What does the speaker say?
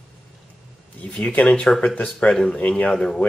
If you can interpret the spread in any other way,